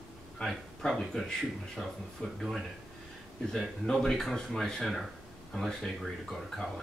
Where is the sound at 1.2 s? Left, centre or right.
Centre.